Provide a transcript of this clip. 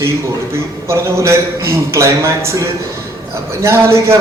ചെയ്യുമ്പോൾ ഇപ്പൊ ഈ പറഞ്ഞ പോലെ ക്ലൈമാക്സിൽ ഞാൻ ആലോചിക്കാറുണ്ട്.